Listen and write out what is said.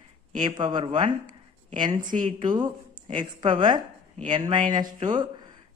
A power 1 nC2 x power n minus 2.